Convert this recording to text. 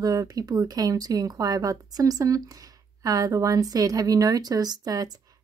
The people who came to inquire about the Tzimtzum, the one said, have you noticed that